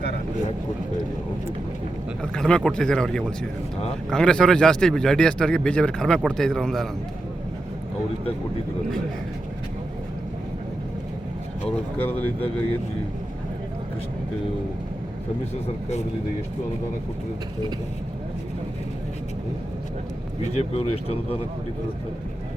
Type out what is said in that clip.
ಯಾಕೆ ಕೊಡ್ತಾ ಇಲ್ಲ? ಅವ್ರಿಗೂ ಕೊಡ್ತೀವಿ. ಅದು ಕಡಿಮೆ ಕೊಡ್ತಿದ್ದಾರೆ ಅವರಿಗೆ ಹೋಲಿಸಿದ್ರೆ. ಹಾಂ. ಕಾಂಗ್ರೆಸ್ ಅವರು ಜಾಸ್ತಿ, ಜೆಡಿಎಸ್ನವರಿಗೆ ಬಿಜೆಪಿ ಕಡಿಮೆ ಕೊಡ್ತಾ ಇದ್ರು ಅನುದಾನ ಅಂತ. ಅವರಿದ್ದಾಗ ಕೊಟ್ಟಿದ್ರಲ್ಲ. ಅವ್ರ ಅಧಿಕಾರದಲ್ಲಿದ್ದಾಗ ಏನು ಕೃಷ್ಣ ಸಮ್ಮಿಶ್ರ ಸರ್ಕಾರದಲ್ಲಿದ್ದಾಗ ಎಷ್ಟು ಅನುದಾನ ಕೊಟ್ಟಿದ್ರು? ಬಿಜೆಪಿಯವರು ಎಷ್ಟು ಅನುದಾನ ಕೊಟ್ಟಿದ್ರು ಅಂತ?